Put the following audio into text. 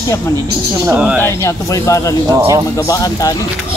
Siya man ini. Siya man tayo niya ato balibaran ni siya magabaan tani.